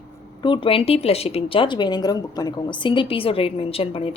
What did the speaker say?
220 plus shipping charge. வேணுங்கிறவங்க book பண்ணிக்கோங்க. Single பீஸோட ரேட் மென்ஷன் பண்ணிட்டு.